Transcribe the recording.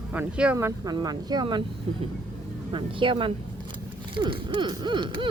หมั่นเขี้ยวมัน หมั่นเขี้ยวมัน หมั่นเขี้ยวมัน